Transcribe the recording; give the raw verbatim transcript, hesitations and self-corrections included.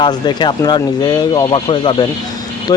কাজ দেখে আপনারা নিজেই অবাক হয়ে যাবেন। তো।